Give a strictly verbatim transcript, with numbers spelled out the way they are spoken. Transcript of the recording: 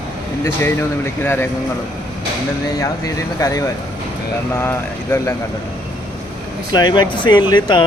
എന്റെ ഷെയ്നു എന്ന് വിളിക്കുന്ന ആ രംഗങ്ങളും എന്നെ ഞാൻ തിയേറ്ററിൽ നിന്ന് കരയുമായിരുന്നു, കാരണം ആ ഇതെല്ലാം കണ്ടിട്ട്. ക്ലൈമാക്സ് സീനിൽ.